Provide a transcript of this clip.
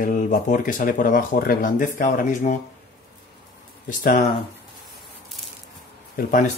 El vapor que sale por abajo reblandezca. Ahora mismo el pan está.